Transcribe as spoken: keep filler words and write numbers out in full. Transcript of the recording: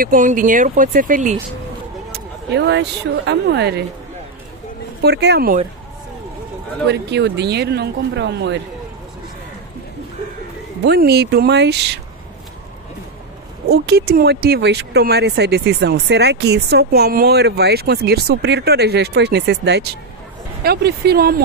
Com dinheiro pode ser feliz. Eu acho amor. Por que amor? Porque o dinheiro não compra o amor. Bonito, mas o que te motiva a tomar essa decisão? Será que só com amor vais conseguir suprir todas as tuas necessidades? Eu prefiro o amor.